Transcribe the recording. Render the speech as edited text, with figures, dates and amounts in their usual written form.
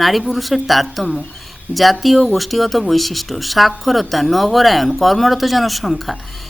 নারী পুরুষের তারতম্য, জাতি ও গোষ্ঠীগত বৈশিষ্ট্য, সাক্ষরতা, নগরায়ন, কর্মরত জনসংখ্যা।